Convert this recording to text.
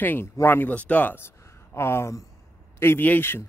Chain, Romulus does. Aviation,